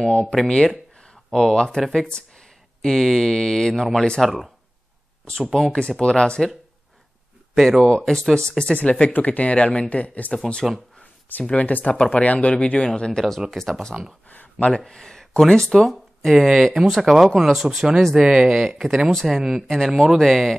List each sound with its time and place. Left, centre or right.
0.3 s speech: centre
1.6 s speech: centre
1.9 s a sound: centre
2.9 s speech: centre
4.2 s speech: centre
5.7 s speech: centre
7.5 s speech: centre
7.9 s speech: centre; by 10.3 s left
10.3 s speech: centre
11.4 s speech: left
13.5 s speech: centre
14.3 s a sound: left
14.9 s speech: centre